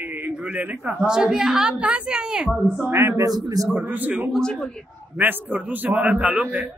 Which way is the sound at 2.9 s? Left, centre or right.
Right.